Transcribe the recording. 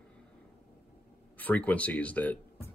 frequencies that